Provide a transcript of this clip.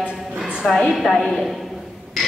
In zwei Teile.